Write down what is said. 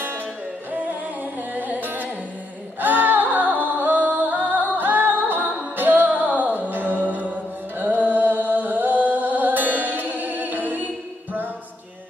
Yeah. Oh, I'm yours. Brown skin.